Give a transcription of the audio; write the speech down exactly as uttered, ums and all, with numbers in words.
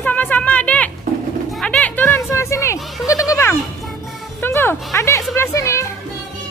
Sama-sama, adek. Adek turun sebelah sini. Tunggu, tunggu bang. Tunggu, adek sebelah sini.